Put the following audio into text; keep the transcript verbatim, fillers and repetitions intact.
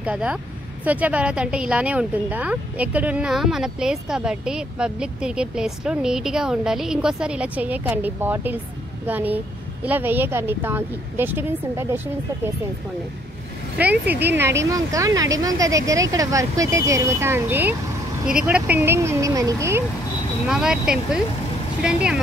కదా. స్వచ్ఛ భారత్ అంటే ఇలానే ఉంటుందా? ఎక్కడున్నా మన ప్లేస్ కాబట్టి పబ్లిక్ తిరిగే ప్లేస్లో నీట్గా ఉండాలి. ఇంకోసారి ఇలా చేయకండి, బాటిల్స్ కానీ ఇలా వేయకండి తాగి. డస్ట్బిన్స్ ఉంటాయి, డస్ట్బిన్స్లో వేసేసుకోండి. ఫ్రెండ్స్ ఇది నడిమంక. నడిమంక దగ్గర ఇక్కడ వర్క్ అయితే జరుగుతుంది. ఇది కూడా పెండింగ్ ఉంది మనకి. అమ్మవారి టెంపుల్ చూడండి. అమ్మ.